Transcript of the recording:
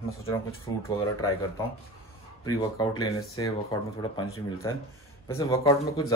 मैं सोच रहा हूँ कुछ फ्रूट वगैरह ट्राई करता हूँ। प्री वर्कआउट लेने से वर्कआउट में थोड़ा पंच भी मिलता है। वैसे वर्कआउट में कुछ।